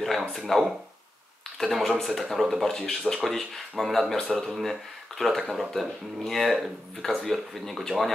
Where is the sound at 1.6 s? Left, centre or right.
Centre.